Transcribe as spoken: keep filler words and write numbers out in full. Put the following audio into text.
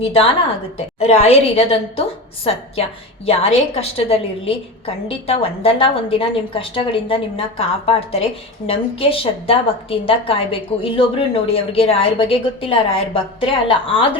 ನಿಧಾನ ಆಗುತ್ತೆ. ರಾಯರಿರೋದಂತೂ ಸತ್ಯ. ಯಾರೇ ಕಷ್ಟದಲ್ಲಿರಲಿ, ಖಂಡಿತ ಒಂದಲ್ಲ ಒಂದಿನ ನಿಮ್ಮ ಕಷ್ಟಗಳಿಂದ ನಿಮ್ಮನ್ನ ಕಾಪಾಡ್ತಾರೆ. ನಂಬಿಕೆ, ಶ್ರದ್ಧಾ, ಭಕ್ತಿಯಿಂದ ಕಾಯಬೇಕು. ಇಲ್ಲೊಬ್ರು ನೋಡಿ, ಅವ್ರಿಗೆ ರಾಯರ ಬಗ್ಗೆ ಗೊತ್ತಿಲ್ಲ, ರಾಯರ ಭಕ್ತರೇ ಅಲ್ಲ, ಆದ್ರೂ.